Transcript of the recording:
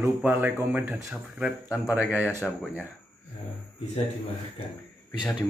Lupa like, komen, dan subscribe tanpa rekayasa pokoknya. Bisa dimaharkan. Bisa di.